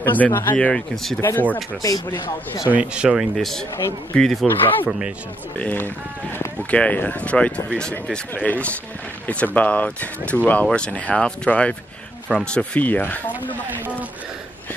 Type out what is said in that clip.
And then here you can see the fortress, so showing this beautiful rock formation. In Bulgaria, try to visit this place. It's about 2 hours and a half drive from Sofia.